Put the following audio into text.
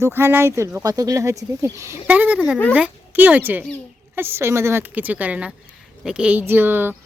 দুখানাই তুলবো। কতগুলো হয়েছে দেখি। দাঁড়া দাঁড়া দাঁড়া, দেখ কি হয়েছে। ওই মধুমাখি কিছু করে না। দেখ এই যে।